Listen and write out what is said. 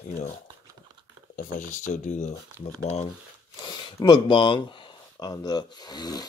You know, if I should still do the mukbang on the.